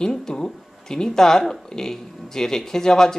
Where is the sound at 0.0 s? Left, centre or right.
Centre.